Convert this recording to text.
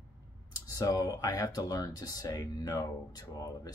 So I have to learn to say no to all of it.